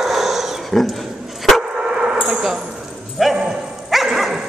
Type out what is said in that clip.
Let go.